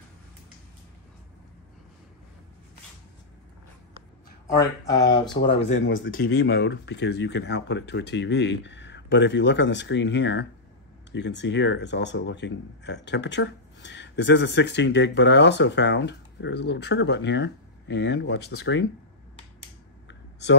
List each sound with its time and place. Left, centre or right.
4.6 s speech: centre
5.4 s speech: left
20.1 s a sound: left